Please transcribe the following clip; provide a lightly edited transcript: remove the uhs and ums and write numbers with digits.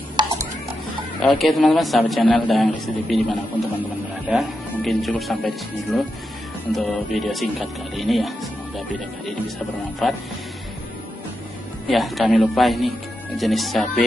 Oke teman-teman, sahabat channel Dayang Rizky TV dimanapun teman-teman berada, mungkin cukup sampai di sini dulu untuk video singkat kali ini ya. Semoga video kali ini bisa bermanfaat. Ya, kami lupa ini jenis cabai.